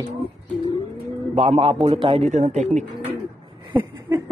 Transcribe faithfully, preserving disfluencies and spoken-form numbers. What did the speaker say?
Baka makapulot tayo dito ng technique.